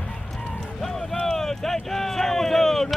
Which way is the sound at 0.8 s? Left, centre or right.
Centre.